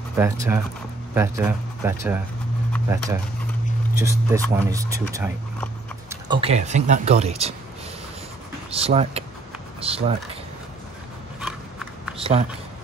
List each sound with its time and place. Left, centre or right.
0.1 s speech: centre
8.6 s speech: centre
12.2 s a sound: centre